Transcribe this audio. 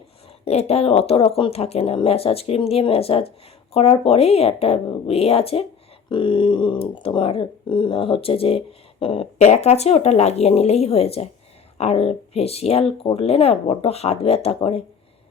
এটা অত রকম থাকে না। ম্যাসাজ ক্রিম দিয়ে ম্যাসাজ করার পরেই একটা ইয়ে আছে, তোমার হচ্ছে যে প্যাক আছে, ওটা লাগিয়ে নিলেই হয়ে যায়। আর ফেসিয়াল করলে না বড্ড হাত ব্যথা করে।